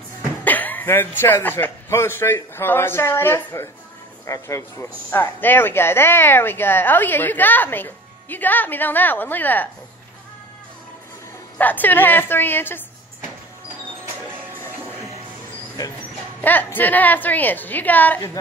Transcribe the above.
Now try this way. Hold it straight. Hold it straight like this? Yeah. I'll try this way. All right, there we go. There we go. Oh, yeah, you got me. You got me on that one. Look at that. About 2.5, 3 inches. Yeah, 2.5, 3 inches. You got it.